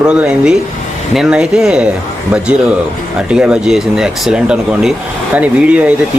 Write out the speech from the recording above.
రోజులైంది. నిన్నైతే బజ్జీలు అరటికాయ బజ్జీ చేసింది, ఎక్సలెంట్ అనుకోండి. కానీ వీడియో అయితే.